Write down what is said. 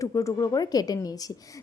টুকরো টুকরো করে কেটে নিয়েছি।